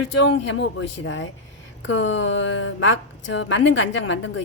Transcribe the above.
좀 해먹어 보시다. 그 막 저 만능 간장 만든 거.